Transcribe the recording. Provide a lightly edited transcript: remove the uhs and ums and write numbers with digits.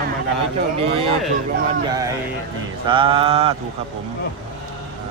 ขอให้โชคดีถูกรางวัลใหญ่ นี่สาธุครับผม